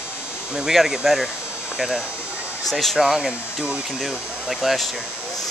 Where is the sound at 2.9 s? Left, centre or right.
Centre.